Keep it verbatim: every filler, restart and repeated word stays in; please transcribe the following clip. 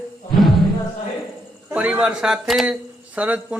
પરિવાર સાથે શરદ.